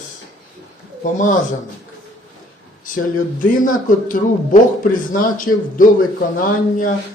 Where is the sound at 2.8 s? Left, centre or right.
Left.